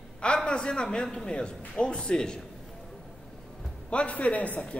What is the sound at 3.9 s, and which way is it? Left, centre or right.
Speech, left.